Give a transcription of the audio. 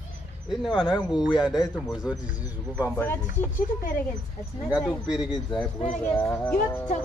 Ini vanhu vaingouya, ndaitomboziva kuti zvii zviri kufamba Saka sei. Chitiperekedza, hatina time. Ndingatokuperekedzai because Perekedza. Iwe.